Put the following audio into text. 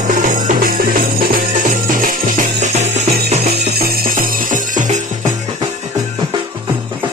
(no speech)